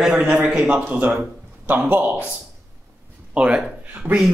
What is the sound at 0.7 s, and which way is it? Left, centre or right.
A man's voice, right.